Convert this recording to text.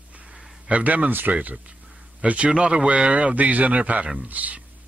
have demonstrated that you're not aware of these inner patterns.